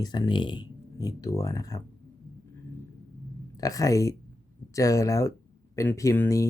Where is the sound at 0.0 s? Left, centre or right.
Centre.